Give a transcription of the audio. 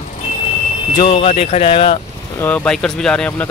जो होगा देखा जाएगा। बाइकर्स भी जा रहे हैं अपना।